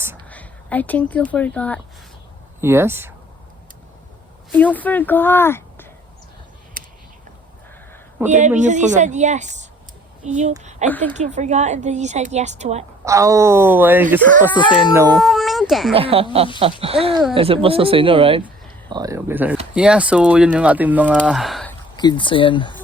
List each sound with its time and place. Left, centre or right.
0.3 s speech: centre
2.6 s speech: centre
4.5 s speech: centre
6.8 s a sound: right
8.3 s a woman's voice: right
10.8 s speech: centre
11.2 s a woman's voice: right
13.1 s speech: centre
14.5 s speech: centre
14.9 s speech: centre
15.2 s speech: centre
15.9 s a woman's voice: centre
21.9 s speech: centre